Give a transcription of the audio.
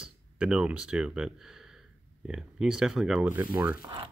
The gnomes too, but yeah, he's definitely got a little bit more.